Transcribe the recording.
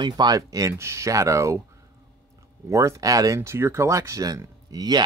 25-inch Shadow worth adding to your collection? Yes.